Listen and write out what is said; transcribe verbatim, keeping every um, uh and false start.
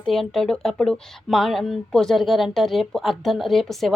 అంటాడు. అప్పుడు మా పూజారి గారు అంటారు, రేపు అర్ధ రేపు శివ.